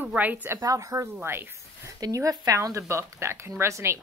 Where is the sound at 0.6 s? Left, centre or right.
Right.